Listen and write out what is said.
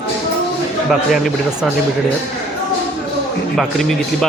भाकरी अनलिमिटेड, रस्सा अनलिमिटेड आहे. भाकरी मी घेतली.